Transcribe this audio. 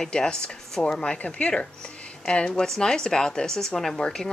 Desk for my computer. And what's nice about this is when I'm working